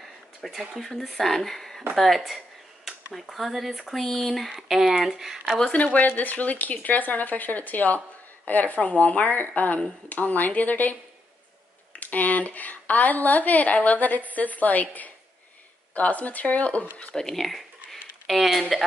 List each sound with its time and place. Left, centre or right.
0.4 s speech: centre
4.6 s speech: centre
5.9 s speech: left
17.1 s speech: centre